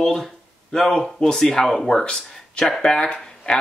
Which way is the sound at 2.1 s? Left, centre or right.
Left.